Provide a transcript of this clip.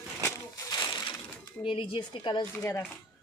ये लीजिए इसके कलर्स वगैरह।